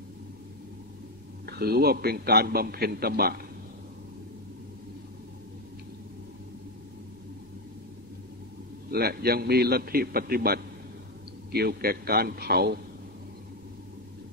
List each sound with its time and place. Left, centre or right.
1.4 s a man's voice: right
8.9 s a man's voice: right